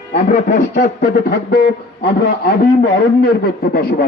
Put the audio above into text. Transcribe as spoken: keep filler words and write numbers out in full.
আমরা পশ্চাৎপদে থাকবো, আমরা আদিম অরণ্যের মধ্যে বসবাস।